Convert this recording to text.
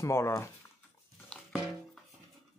Smaller.